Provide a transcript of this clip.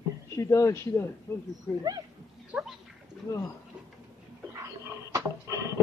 She does, she does. Those are pretty. Oh.